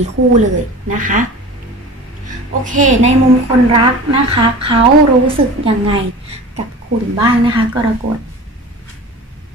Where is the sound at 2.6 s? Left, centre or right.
Right.